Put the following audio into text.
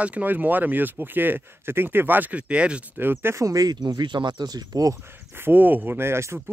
Que nós mora mesmo, porque você tem que ter vários critérios. Eu até filmei no vídeo da matança de porco, forro, né? A estrutura.